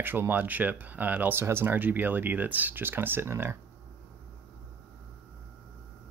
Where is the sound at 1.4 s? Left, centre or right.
Right.